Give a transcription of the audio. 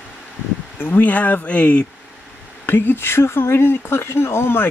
We have a Pikachu from Radiant Collection. Oh my